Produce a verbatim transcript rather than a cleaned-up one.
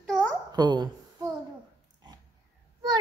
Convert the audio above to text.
तो हो. पोरू.